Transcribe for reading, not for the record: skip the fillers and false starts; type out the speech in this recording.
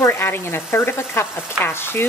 We're adding in 1/3 of a cup of cashew.